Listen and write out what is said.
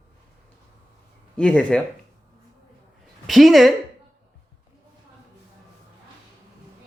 이해되세요? B는